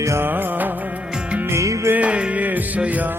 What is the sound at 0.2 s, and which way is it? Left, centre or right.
Music, right.